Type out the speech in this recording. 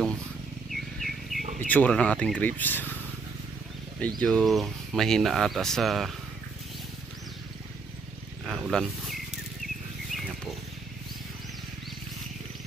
Yung itsura ng ating grapes. Medyo mahina ata sa ulan. Ayan po.